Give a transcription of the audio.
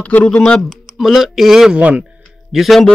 करूँ तो मैं मतलब A1 जिसे हम।